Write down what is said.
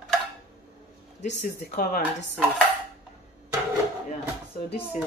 This is the cover and this is, yeah, so this is.